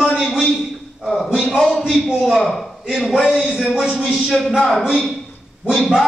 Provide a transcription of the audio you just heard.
Money we owe people in ways in which we should not. We buy.